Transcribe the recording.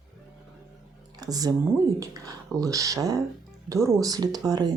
Зимують лише дорослі тварини.